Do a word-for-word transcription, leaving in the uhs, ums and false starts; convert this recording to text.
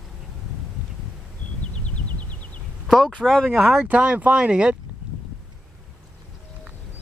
Folks, we're having a hard time finding it.